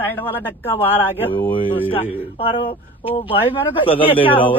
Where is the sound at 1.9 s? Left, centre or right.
Left.